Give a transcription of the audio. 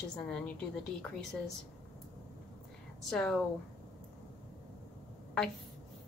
And then you do the decreases. So I